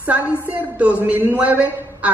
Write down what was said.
Salicer 2009.